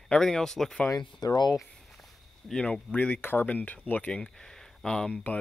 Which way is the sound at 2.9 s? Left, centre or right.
Left.